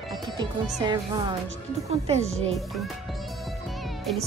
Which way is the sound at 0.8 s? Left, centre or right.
Centre.